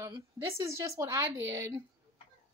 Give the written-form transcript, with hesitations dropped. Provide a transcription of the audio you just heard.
This is just what I did.